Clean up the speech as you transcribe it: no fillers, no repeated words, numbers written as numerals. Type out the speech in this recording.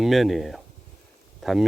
단면이에요.